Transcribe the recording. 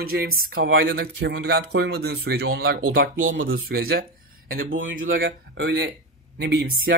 James, Kawhi Leonard, Kevin Durant koymadığın sürece, onlar odaklı olmadığı sürece yani bu oyunculara öyle ne bileyim siyah